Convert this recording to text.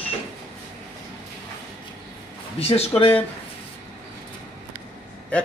বিশেষ করে।